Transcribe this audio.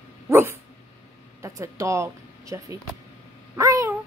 Roof! That's a dog, Jeffy. Meow.